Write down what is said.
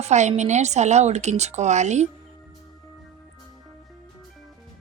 5 minutes అలా ఉడికించుకోవాలి.